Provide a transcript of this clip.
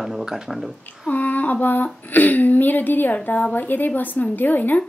आउनुभयो काठमाडौँ? अब मेरो दिदीहरू त अब यतै बस्नुहुन्थ्यो होइन।